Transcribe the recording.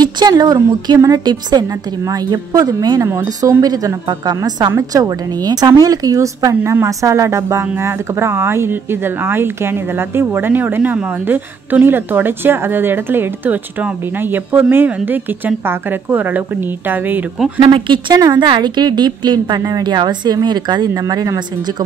கிச்சனில் ஒரு முக்கியமான டிப்ஸ் என்ன தெரியுமா? எப்போதுமே நம்ம வந்து சோம்பேறித்தனம் பார்க்காம சமைச்ச உடனே சமையலுக்கு யூஸ் பண்ண மசாலா டப்பாங்க, அதுக்கப்புறம் ஆயில், இதில் ஆயில் can, இதெல்லாத்தையும் உடனே உடனே நம்ம வந்து துணியில் தொடச்சி அதை இடத்துல எடுத்து வச்சிட்டோம் அப்படின்னா எப்போதுமே வந்து கிச்சன் பார்க்குறதுக்கு ஓரளவுக்கு நீட்டாகவே இருக்கும். நம்ம கிச்சனை வந்து அடிக்கடி டீப் க்ளீன் பண்ண வேண்டிய அவசியமே இருக்காது. இந்த மாதிரி நம்ம செஞ்சுக்கும்.